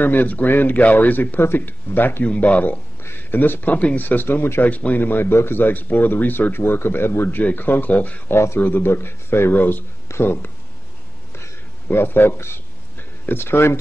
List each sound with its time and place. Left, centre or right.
0.0 s speech: left
2.2 s speech: left
3.2 s speech: left
4.6 s speech: left
8.3 s speech: left
8.5 s speech: left
11.9 s speech: left